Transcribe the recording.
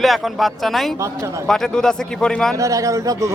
এখন বাচ্চা নাই, বাচ্চা নাই। বাটে দুধ আছে কি পরিমাণ? এটার 11 লিটার দুধ।